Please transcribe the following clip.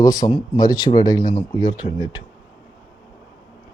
ദിവസം മരിച്ചവരുടെ ഇടയിൽ നിന്നും ഉയർത്തെഴുന്നേറ്റു.